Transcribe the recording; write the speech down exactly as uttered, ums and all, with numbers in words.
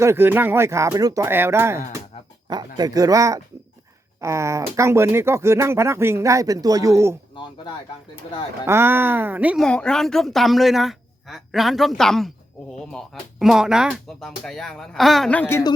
ก็คือนั่งห้อยขาเป็นรูปตัว L ได้ อ่าครับ อ่ะแต่เกิดว่าอ่ากั้งเบิร์นนี่ก็คือนั่งพนักพิงได้เป็นตัว U นอนก็ได้กางเต็นท์ก็ได้ไป อ่า นี่เหมาะร้านส้มตำเลยนะ ฮะ ร้านส้มต โอ้โหเหมาะครับ ำเหมาะนะ ส้มตำไก่ย่างร้านอาหาร อ่านั่งกินตรง